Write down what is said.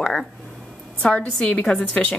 It's hard to see because it's fishing.